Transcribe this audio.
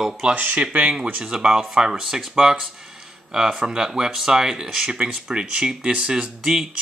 Plus shipping, which is about $5 or $6 from that website. Shipping's pretty cheap. This is the